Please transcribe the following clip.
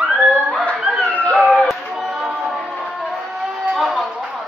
ご飯ご飯。